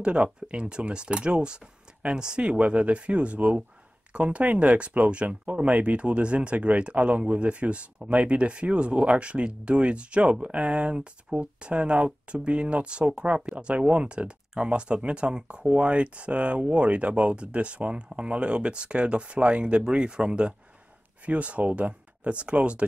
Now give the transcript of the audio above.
It up into Mr. Joulez and see whether the fuse will contain the explosion, or maybe it will disintegrate along with the fuse, or maybe the fuse will actually do its job and will turn out to be not so crappy as I wanted. I must admit I'm quite worried about this one. I'm a little bit scared of flying debris from the fuse holder. Let's close the